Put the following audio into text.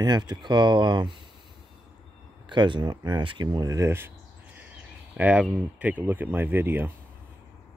I have to call a cousin up and ask him what it is. I have him take a look at my video.